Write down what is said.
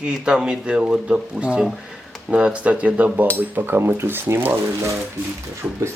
Там іде, от, допустим. Надо, кстати, добавить, пока мы тут снимали на литр, чтобы.